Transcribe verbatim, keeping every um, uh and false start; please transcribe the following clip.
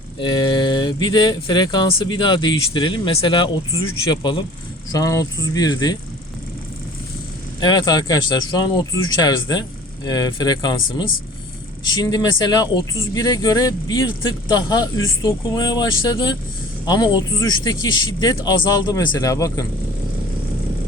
Ee, bir de frekansı bir daha değiştirelim. Mesela otuz üç yapalım. Şu an otuz birdi. Evet arkadaşlar, şu an otuz üç hertz'de e, frekansımız. Şimdi mesela otuz bire göre bir tık daha üst okumaya başladı. Ama otuz üçteki şiddet azaldı mesela, bakın.